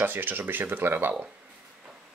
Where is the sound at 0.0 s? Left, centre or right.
Right.